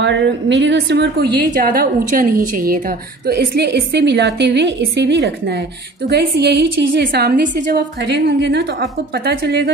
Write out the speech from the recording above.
और मेरे कस्टमर को ये ज़्यादा ऊंचा नहीं चाहिए था, तो इसलिए इससे मिलाते हुए इसे भी रखना है। तो गाइस यही चीज़ें सामने से जब आप खड़े होंगे ना तो आपको पता चलेगा।